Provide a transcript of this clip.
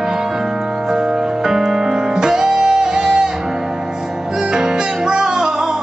There's nothing wrong.